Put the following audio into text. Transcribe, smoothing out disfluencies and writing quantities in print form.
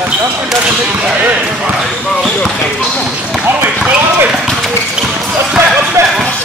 Jumping doesn't make you good. All the way, go all the way. Watch that, watch that.